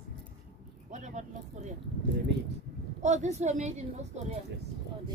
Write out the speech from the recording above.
What about North Korea? They made. Oh, this were made in North Korea? Yes. Oh,